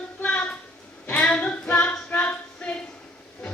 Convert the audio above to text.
O'clock and the clock struck 6.